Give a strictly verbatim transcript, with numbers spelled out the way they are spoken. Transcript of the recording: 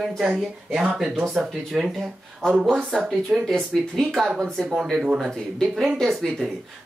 चाहिए। यहाँ पे दो सब्स्टिट्यूएंट है और वह substituent S P three carbon से बॉन्डेड होना चाहिए, different S P three.